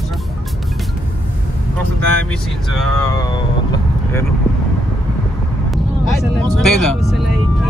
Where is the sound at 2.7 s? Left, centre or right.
Centre.